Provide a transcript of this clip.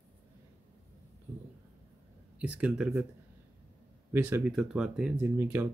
तो इसके अंतर्गत वे सभी तत्व आते हैं जिनमें क्या होता।